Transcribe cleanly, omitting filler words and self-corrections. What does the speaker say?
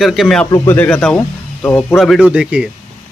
करके मैं आप लोग को दिखाता हूँ, तो पूरा वीडियो देखिए।